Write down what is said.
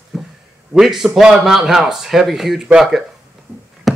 Week's supply of Mountain House, heavy, huge bucket.